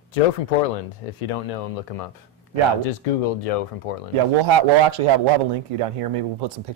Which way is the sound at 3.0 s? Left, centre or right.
Left.